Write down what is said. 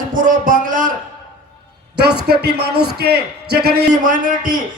পুরো বাংলার 10 কোটি মানুষকে যেখানে মাইনরিটি।